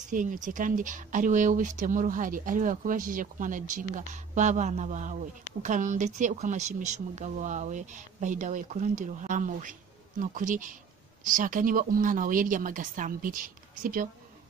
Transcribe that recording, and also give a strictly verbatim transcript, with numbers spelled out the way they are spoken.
Senyutse kandi ari wowe ubifitemo uruhare, ari wowe wakubashije kumanaginga ba bana bawe, uka- ndetse ukanashimisha umugabo wawe. By the way, ku rundi ruhande we, ni ukuri shaka niba umwana wawe yaryamaga saa mbiri, sibyo?